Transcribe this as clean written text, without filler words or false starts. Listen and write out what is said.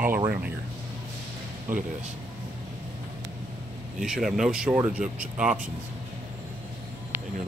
All around here. Look at this. You should have no shortage of options in your